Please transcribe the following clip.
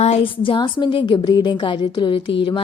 ജാസ്മിന്റെയും ഗബ്രിയുടെയും കാര്യത്തിൽ ഒരു തീരുമാനം.